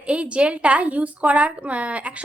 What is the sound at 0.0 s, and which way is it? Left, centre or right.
A woman's voice, right.